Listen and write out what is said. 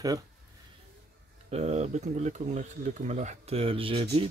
خير. بغيت نقول لكم الله يخليكم على واحد الجديد.